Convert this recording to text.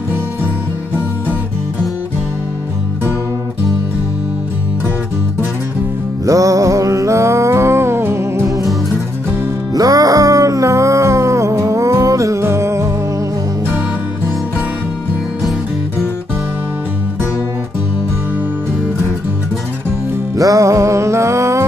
Lord, Lord, Lord, Lord, Lord. Lord, Lord.